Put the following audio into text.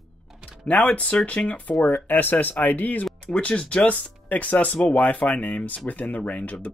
Now it's searching for SSIDs, which is just accessible Wi-Fi names within the range of the